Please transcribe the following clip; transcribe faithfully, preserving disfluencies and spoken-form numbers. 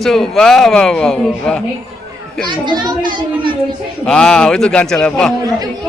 বাহ বাহ বাহ বাহ বাহ। হ্যাঁ, ওই তো গান চালা, বাহ।